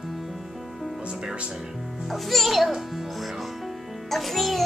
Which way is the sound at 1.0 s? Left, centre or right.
Right.